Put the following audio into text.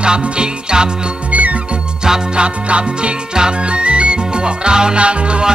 ฉับชิงฉับ ฉับฉับฉับชิงฉับ พวกเรานั่งตัว